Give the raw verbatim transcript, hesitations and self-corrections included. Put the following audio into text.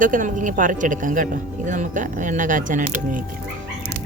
ഇതൊക്കെ നമുക്കിങ്ങനെ പറിച്ചെടുക്കാം കേട്ടോ. ഇത് നമുക്ക് എണ്ണ കാച്ചാനായിട്ട് ഉപയോഗിക്കാം.